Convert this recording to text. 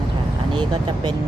ค่ะ อันนี้ก็จะเป็น